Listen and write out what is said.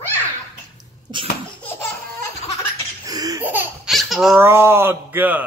Frog.